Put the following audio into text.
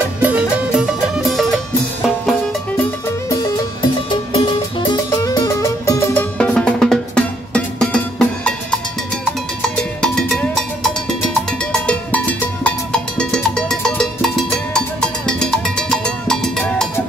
(no speech)